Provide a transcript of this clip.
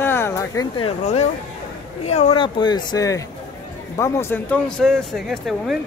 La gente del rodeo. Y ahora pues vamos entonces en este momento.